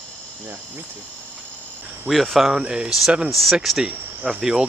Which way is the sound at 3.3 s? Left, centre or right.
Centre.